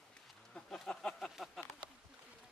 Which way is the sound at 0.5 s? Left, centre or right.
Centre.